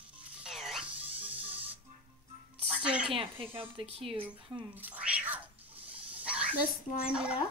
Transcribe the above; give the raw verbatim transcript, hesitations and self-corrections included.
Still can't pick up the cube. Hmm. Let's line it up.